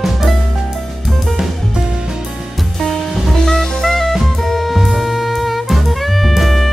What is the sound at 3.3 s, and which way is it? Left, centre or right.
Jazz, centre.